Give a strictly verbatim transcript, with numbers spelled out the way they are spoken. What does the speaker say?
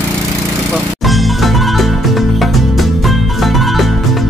Ano po?